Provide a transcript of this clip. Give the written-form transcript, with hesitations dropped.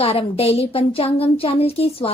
నమస్కారం. డైలీ పంచాంగం ఛానల్ కి.